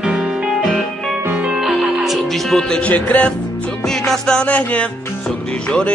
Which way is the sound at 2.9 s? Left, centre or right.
Left.